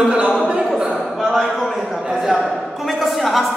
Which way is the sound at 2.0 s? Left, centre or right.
Centre.